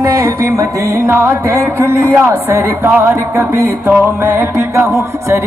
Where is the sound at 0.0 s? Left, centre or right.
Right.